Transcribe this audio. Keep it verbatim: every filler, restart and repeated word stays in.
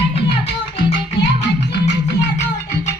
கூட்டிக்கிட்டு மச்சினிச்சிய கூட்டிக்கிட்டு.